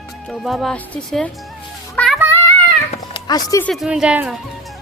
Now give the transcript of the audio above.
তো বাবা আসতেছে, বাবা আসতেছে, তুমি যায় না।